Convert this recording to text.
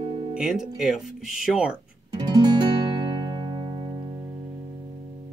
and F sharp.